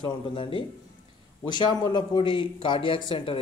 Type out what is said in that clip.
ఉంటుందండి. Usha Mullapudi cardiac centre.